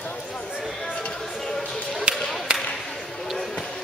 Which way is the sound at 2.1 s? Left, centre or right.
Right.